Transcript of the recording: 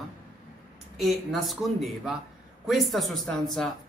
E nascondeva questa sostanza.